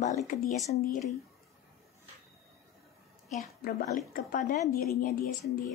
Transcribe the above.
Berbalik ke dia sendiri. Ya, berbalik kepada dirinya dia sendiri.